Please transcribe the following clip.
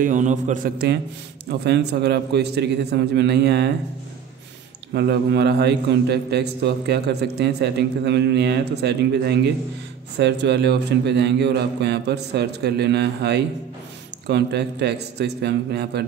On off कर सकते हैं। और फ्रेंड्स अगर आपको इस तरीके से समझ में नहीं आया है, मतलब हमारा high contact text, तो आप क्या कर सकते हैं, सेटिंग पे समझ में नहीं आया तो सेटिंग पे जाएंगे, सर्च वाले ऑप्शन पे जाएंगे और आपको यहाँ पर सर्च कर लेना है high contact text. तो इस पर हम यहाँ पर।